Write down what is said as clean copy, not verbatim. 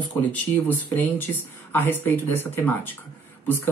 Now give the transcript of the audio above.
Coletivos, frentes a respeito dessa temática.